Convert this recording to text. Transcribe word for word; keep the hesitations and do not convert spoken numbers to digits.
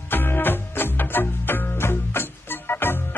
(no speech)